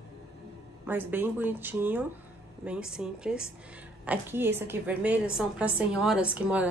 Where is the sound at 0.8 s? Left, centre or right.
Centre.